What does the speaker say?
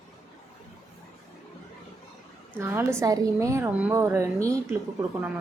நாலு சாரியுமே ரொம்ப ஒரு நீட் லுக்கு கொடுக்கும் நம்ம.